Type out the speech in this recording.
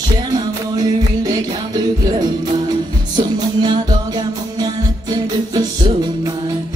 Känna vad du vill, det kan du glömma. Så många dagar, många nätter du försummar.